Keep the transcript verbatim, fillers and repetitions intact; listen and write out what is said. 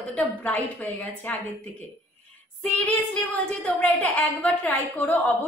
কতটা ব্রাইট হয়ে গেছে আগের থেকে। সিরিয়াসলি বলছি, তোমরা এটা একবার ট্রাই করো।